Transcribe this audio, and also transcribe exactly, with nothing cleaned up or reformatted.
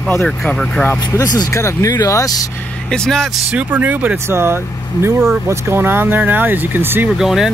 other cover crops. But this is kind of new to us. It's not super new, but it's uh, newer what's going on there now. As you can see, we're going in.